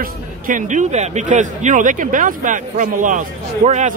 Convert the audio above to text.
Can do that because, you know, they can bounce back from a loss. Whereas